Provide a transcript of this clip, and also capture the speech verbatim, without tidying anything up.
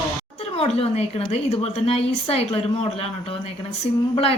അടുത്തൊരു മോഡൽ വന്നേക്കണത് ഇതുപോലെ തന്നെ നൈസ് ആയിട്ടുള്ള ഒരു മോഡലാണ് കേട്ടോ വന്നേക്കണത്. സിമ്പിൾ.